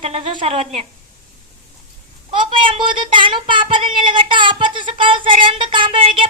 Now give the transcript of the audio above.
ತನ್ನದು ಸರ್ವಜ್ಞ. ಕೋಪ ಎಂಬುದು ತಾನು ಪಾಪದ ನಿಲುಗಟ್ಟು, ಆಪತ್ತು ಸುಖವು ಸರಿಯೊಂದು ಕಾಂಬವಿಗೆ.